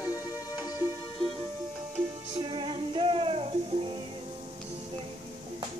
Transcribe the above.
Surrender, feel safe.